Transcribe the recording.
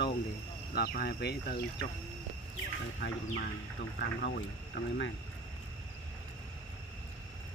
ងទេដល់ប្រហែលពេលទៅចុះទៅប្រហែលប្រមាណតង500 500ម៉ែត្រ។